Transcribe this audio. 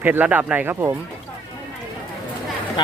เผ็ดระดับไหนครับผม?